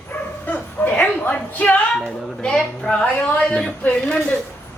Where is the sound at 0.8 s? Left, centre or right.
Left.